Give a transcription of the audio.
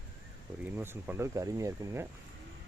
ஒரு இன்வெஸ்ட்மெண்ட் பண்ணுறதுக்கு அருமையாக இருக்குங்க.